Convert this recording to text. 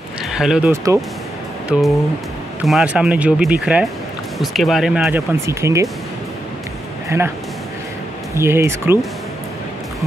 Hello दोस्तों, तो तुम्हारे सामने जो भी दिख रहा है उसके बारे में आज अपन सीखेंगे, है ना। ये है स्क्रू।